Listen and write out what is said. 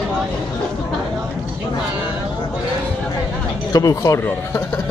To był horror.